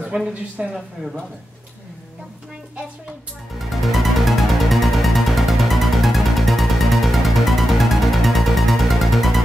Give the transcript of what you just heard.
When did you stand up for your brother? That's my every brother.